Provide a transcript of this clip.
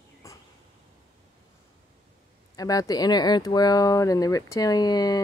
About the inner earth world and the reptilian.